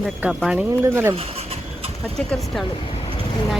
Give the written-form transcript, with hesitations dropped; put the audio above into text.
ഇതൊക്കെ പണിയുണ്ടെന്ന് പറയാം. പച്ചക്കറി സ്റ്റാള്. പിന്നെ.